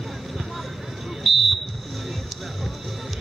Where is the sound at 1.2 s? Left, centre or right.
Centre.